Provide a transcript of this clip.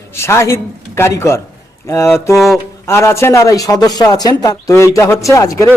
শাহিদ কারিকর। তো আর আছেন, আর এই সদস্য আছেন। তো এইটা হচ্ছে আজকের।